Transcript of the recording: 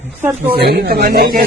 ఎంతమంది?